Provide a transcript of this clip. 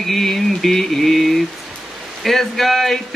Egin bi hitz, ez.